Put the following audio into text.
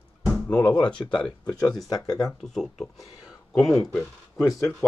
Non la vuole accettare, perciò si sta cagando sotto. Comunque, questo è il quadro.